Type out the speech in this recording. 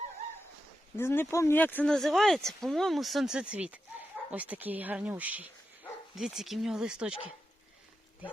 Не пам'ятаю, як це називається. По-моєму, сонцецвіт. Ось такий гарнющий. Дивіться, які в нього листочки.